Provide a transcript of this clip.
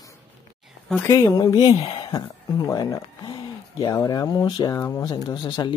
Ok, muy bien. Bueno, ya oramos, ya vamos entonces al